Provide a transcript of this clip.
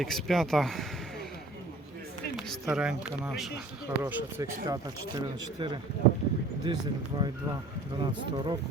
X5 старенька наша, хороша, це X5 4х4, дизель 2.2 12 року.